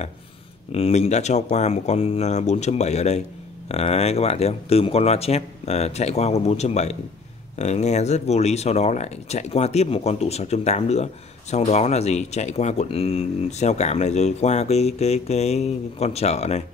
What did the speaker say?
Mình đã cho qua một con 4.7 ở đây. Đấy, các bạn thấy không? Từ một con loa chép chạy qua con 4.7, nghe rất vô lý, sau đó lại chạy qua tiếp một con tụ 6.8 nữa, sau đó là gì, chạy qua cuộn cell cảm này rồi qua cái con trở này.